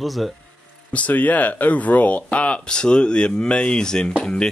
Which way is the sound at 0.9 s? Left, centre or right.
Left.